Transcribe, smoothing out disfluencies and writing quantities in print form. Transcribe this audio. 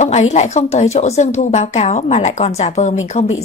Ông ấy lại không tới chỗ Dương Thu báo cáo mà lại còn giả vờ mình không bị.